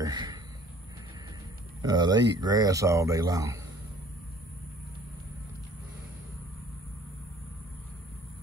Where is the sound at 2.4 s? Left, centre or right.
Centre.